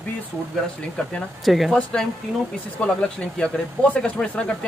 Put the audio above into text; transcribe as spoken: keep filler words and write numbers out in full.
भी सूट वगैरह श्रिंक करते हैं ना, ठीक है। फर्स्ट टाइम तीनों पीसेस को अलग अलग श्रिंक किया करें। बहुत से कस्टमर इस तरह करते हैं।